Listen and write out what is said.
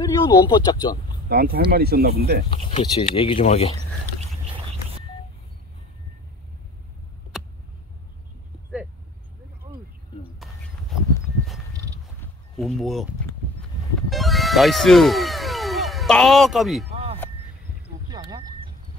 Three on one putt 작전. 나한테 할 말이 있었나 본데. 그렇지, 얘기 좀 하게. 오, 뭐야. Nice. 아, 까비. 오케이 아니야?